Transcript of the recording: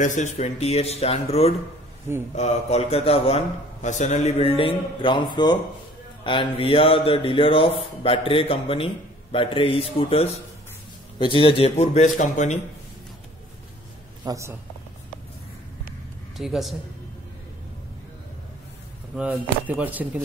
Address is 28 Strand Road, Kolkata 1, Hassan Ali Building, ground floor, and we are the dealer of Battery Company, Battery E-Scooters, which is a Jaipur based company. আচ্ছা, ঠিক আছে, আপনারা দেখতে পাচ্ছেন কিন্তু।